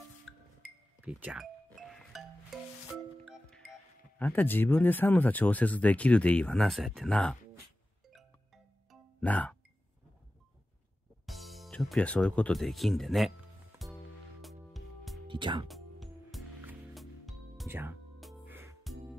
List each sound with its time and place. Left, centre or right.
0.3 s music: centre
4.2 s speech: centre
8.9 s music: centre
11.2 s speech: centre
14.4 s music: centre
15.2 s speech: centre
15.7 s music: centre